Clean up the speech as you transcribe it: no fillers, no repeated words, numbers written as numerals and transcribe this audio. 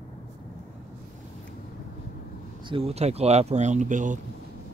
So we'll take a lap around the building.